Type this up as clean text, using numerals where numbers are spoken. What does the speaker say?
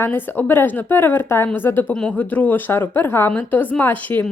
Обережно перевертаємо за допомогою другого шару пергаменту, змащуємо.